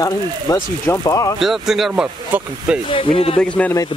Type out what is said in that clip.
Not unless you jump off. Get that thing out of my fucking face. We need the biggest man to make the